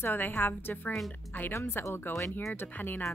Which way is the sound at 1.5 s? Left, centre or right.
Left.